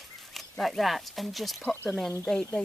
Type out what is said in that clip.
like that and just pop them in. They